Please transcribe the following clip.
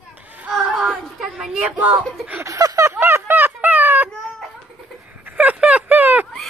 Oh, she touched my nipple. No.